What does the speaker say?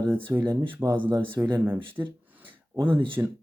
Söylenmiş, bazıları söylenmemiştir. Onun için.